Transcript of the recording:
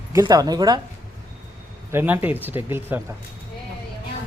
గిల్తావా నువ్వు కూడా? రెండంటే ఇరిచిటే గిల్తుందంట.